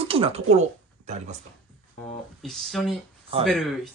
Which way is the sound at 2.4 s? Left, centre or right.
Centre.